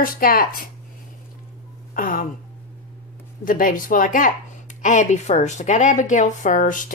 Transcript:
First got the babies. Well, I got Abby first. I got Abbigail first,